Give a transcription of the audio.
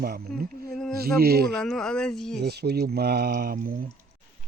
Маму. Ну, Я думаю, з'їж. забула, ну але з'їсть. За свою маму.